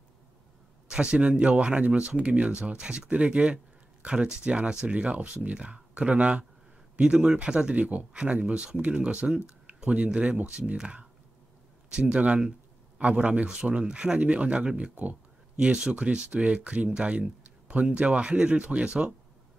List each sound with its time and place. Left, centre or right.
0.8 s speech: centre
12.4 s a sound: centre
13.1 s speech: right